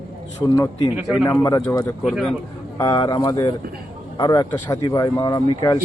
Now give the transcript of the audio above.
03 এই নাম্বারে যোগাযোগ করবেন। আর আমাদের আরও একটা সাথী ভাই মাওলানা মিকাইল।